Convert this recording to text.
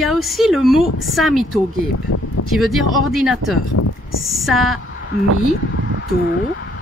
Il y a aussi le mot Számítógép, qui veut dire ordinateur. Számítógép.